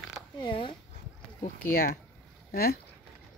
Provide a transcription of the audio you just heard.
Yeah. O que há? Hã?